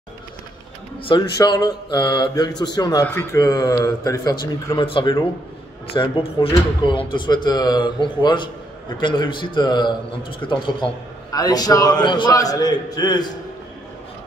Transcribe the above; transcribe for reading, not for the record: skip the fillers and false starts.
Salut Charles, à Biarritz aussi, on a appris que tu allais faire 10 000 km à vélo. C'est un beau projet, donc on te souhaite bon courage et plein de réussite dans tout ce que tu entreprends. Allez Charles, bon courage. Allez, cheers.